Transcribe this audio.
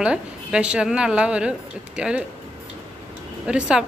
ബഷറിനുള്ള ഒരു ഒരു ഒരു സബ്.